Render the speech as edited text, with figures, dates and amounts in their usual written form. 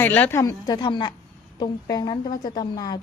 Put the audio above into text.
แล้วจะทำนาตรงแปลงนั้นว่าจะทำนา